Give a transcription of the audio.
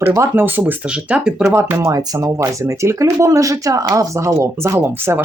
Приватне особисте життя. Під приватним мається на увазі не тільки любовне життя, а загалом все ваше.